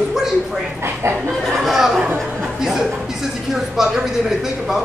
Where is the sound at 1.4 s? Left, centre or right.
Centre.